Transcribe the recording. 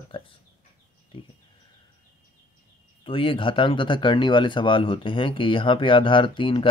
27, ठीक है। तो ये घातांक तथा करनी वाले सवाल होते हैं कि यहाँ पे आधार 3 का।